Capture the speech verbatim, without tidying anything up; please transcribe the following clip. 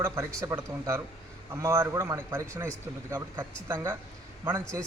కూడా పరీక్ష పడుతూ ఉంటారు. అమ్మవారు కూడా మనకి పరీక్షణ ఇస్తుంటుంది. కాబట్టి ఖచ్చితంగా మనం చేసే.